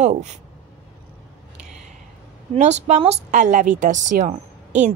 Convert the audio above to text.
Nos vamos a la habitación. In.